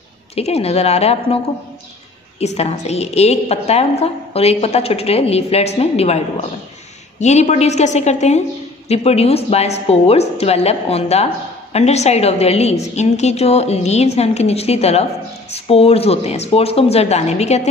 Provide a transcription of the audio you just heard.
ठीक है, नज़र आ रहा है आप लोगों को इस तरह से। ये एक पत्ता है उनका और एक पत्ता छोटे छोटे लीफलेट्स में डिवाइड हुआ हुआ है। ये रिप्रोड्यूस कैसे करते हैं? Reproduce by spores develop on the under side of their leaves. इनकी जो लीव्स हैं उनकी निचली तरफ स्पोर्स होते हैं। स्पोर्स को हम जरदाने भी कहते हैं।